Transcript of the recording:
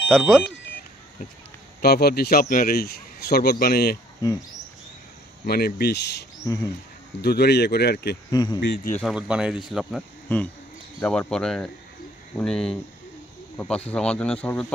তারপর? তারপর দিছে আপনার এই শরবত বানিয়ে, মানে বিষ দুধের ইয়ে করে আর কি, বিষ দিয়ে শরবত বানিয়ে দিয়েছিল আপনার। দেওয়ার পরে উনি পাশে আমার জন্য শরবত।